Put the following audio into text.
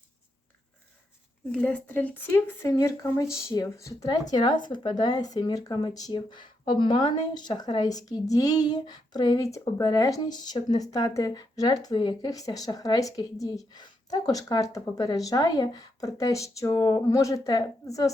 Для стрільців семірка мечів. Вже третій раз випадає семірка мечів. Обмани, шахрайські дії, проявіть обережність, щоб не стати жертвою якихось шахрайських дій. Також карта попереджає про те, що можете за